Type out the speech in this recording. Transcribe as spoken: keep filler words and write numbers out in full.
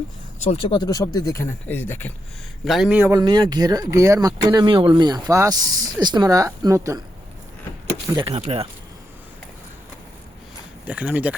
চলছে কতটুকু সব দিয়ে দেখে নেন। এই যে দেখেন, গাড়ি মিয়া বল মিয়া, ঘের গিয়ার মাক্কিনা মিয়া বল মিয়া, ফার্স্ট ইস্তেমারা নতুন। দেখেন আপনারা, দেখেন আমি দেখা।